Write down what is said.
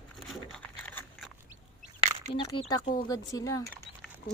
Pinakita ko agad sila.